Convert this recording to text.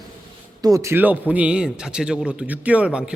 또 딜러 본인 자체적으로 또 6개월 만.